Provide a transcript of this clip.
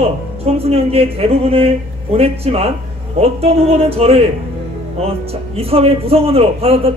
청소년기의 대부분을 보냈지만 어떤 후보는 저를 이 사회의 구성원으로